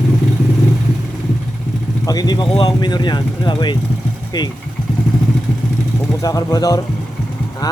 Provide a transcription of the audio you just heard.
Pag hindi makuha ang minor niyan, ano gagawin? King. Bubuksan ang karburador.